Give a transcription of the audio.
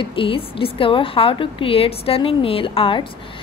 With ease, discover how to create stunning nail arts.